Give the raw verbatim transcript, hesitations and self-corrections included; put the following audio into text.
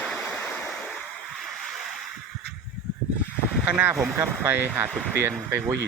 ข้างหน้าผมครับไปหาดปึกเตียนไปหัวหิน